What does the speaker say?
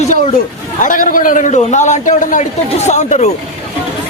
చూసేవాడు, అడగను కూడా అడగడు. నాలాంటి వాడన్నా అడిగితే చూస్తా ఉంటారు.